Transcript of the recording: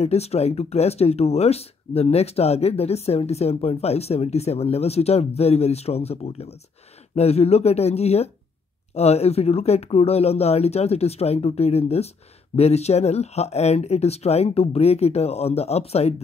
It is trying to crash till towards the next target, that is 77.5, 77 levels, which are very, very strong support levels. Now, if you look at NG here, if you look at crude oil on the hourly charts, it is trying to trade in this bearish channel and it is trying to break it on the upside.